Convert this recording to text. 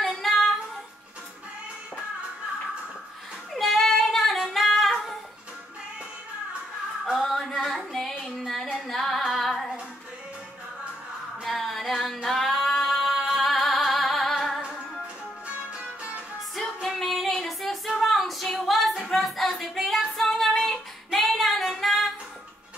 Na na. Nay na na na. Oh na nay na na na. Na na na. Sue came in a silk sarong. She was across as they played that song. I mean, nay na na na.